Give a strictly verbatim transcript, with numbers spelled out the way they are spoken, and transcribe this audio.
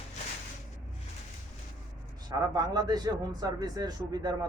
সারা বাংলাদেশে হোম সার্ভিসের সুবিধার মাধ্যমে।